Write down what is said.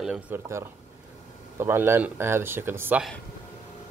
الانفرتر. طبعا الآن هذا الشكل الصح.